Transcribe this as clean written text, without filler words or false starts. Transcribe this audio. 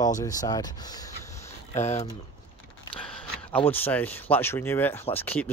Balls inside. I would say let's renew it. Let's keep the